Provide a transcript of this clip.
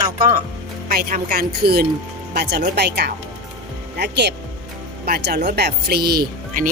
เราก็ไปทำการคืนบัตรจอดรถใบเก่า และเก็บ บัตรจอดรถแบบฟรีอันนี้